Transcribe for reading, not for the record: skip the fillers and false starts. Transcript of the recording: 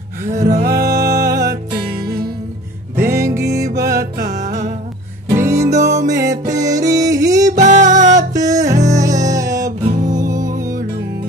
रातें देंगी बता, नींदों में तेरी ही बात है। भूलूं।